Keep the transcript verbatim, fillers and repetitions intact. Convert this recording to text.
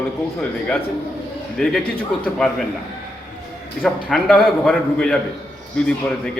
কৌশলে লেগে আছে, লেগে কিছু করতে পারবেন না। এসব ঠান্ডা হয়ে ঘরে ঢুকে যাবে দুদিন পরে থেকে।